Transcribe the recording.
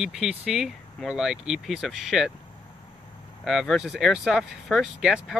EPC, more like E-piece of shit, versus Airsoft first gas power.